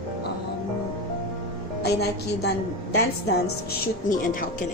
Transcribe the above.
I Like You, Dance Dance, Shoot Me, and How Can